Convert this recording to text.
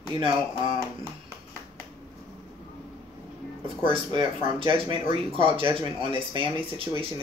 You know, of course, from judgment, or you call judgment on this family situation.